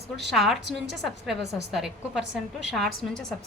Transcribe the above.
కూడా షార్ట్స్ నుంచే సబ్స్క్రైబర్స్ వస్తారు. ఎక్కువ పర్సెంట్ షార్ట్స్ నుంచే.